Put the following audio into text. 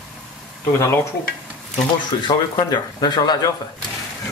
都给它捞出，然后水稍微宽点，来勺辣椒粉。